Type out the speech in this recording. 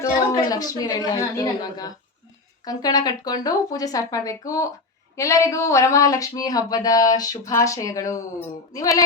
Lakshmi ready ಆಯ್ತು. ಇವಾಗ ಕಂಕಣ ಕಟ್ಕೊಂಡು ಪೂಜೆ ಸ್ಟಾರ್ಟ್ ಮಾಡಬೇಕು. ಎಲ್ಲರಿಗೂ ವರಮಹಾಲಕ್ಷ್ಮಿ ಹಬ್ಬದ ಶುಭಾಶಯಗಳು. ನೀವೆಲ್ಲ.